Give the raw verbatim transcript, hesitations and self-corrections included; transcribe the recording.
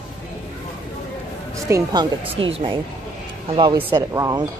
Steampunk, excuse me. I've always said it wrong.